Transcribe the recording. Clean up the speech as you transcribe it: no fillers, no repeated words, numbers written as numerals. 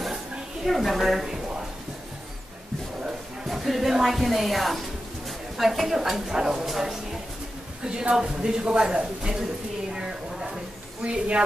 I can't remember. Could have been like in a, I think I don't remember. Cause you know, did you go by the edge of the theater or that way? Yeah.